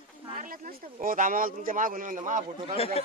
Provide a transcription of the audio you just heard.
हो, थांबा, तुमच्या मागून येऊन मा फोटो काढा.